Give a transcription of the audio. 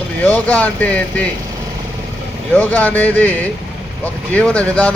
యోగా అంటే ఏంటి? యోగా అనేది ఒక జీవన విధానం.